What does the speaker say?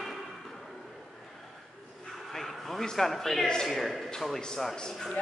I always gotten afraid of this teeter. It totally sucks.